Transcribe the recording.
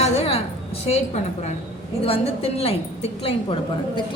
அது ஷேட் பண்ண போகிறேன். இது வந்து தின் லைன், திக் லைன் போட போகிறேன். திக்.